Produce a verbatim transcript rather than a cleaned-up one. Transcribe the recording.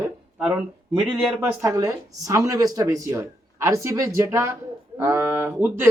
কারণ মিডিল ইয়ার পাস থাকলে সামনে বেসটা বেশি হয়। আরসিএফের যেটা আহ, উদ্দেশ্য।